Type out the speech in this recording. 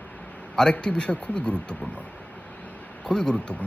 আরেকটি বিষয় খুবই গুরুত্বপূর্ণ, খুবই গুরুত্বপূর্ণ।